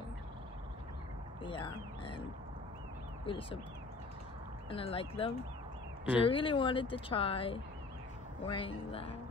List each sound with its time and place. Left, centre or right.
1.4 s speech: centre
3.3 s speech: centre
4.6 s speech: centre